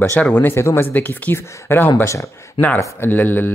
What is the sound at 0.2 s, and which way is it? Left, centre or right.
A man's voice, left.